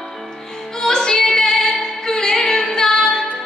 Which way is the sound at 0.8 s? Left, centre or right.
Centre.